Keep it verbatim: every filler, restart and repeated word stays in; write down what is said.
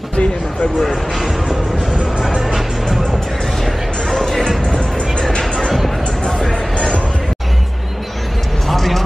See him in February.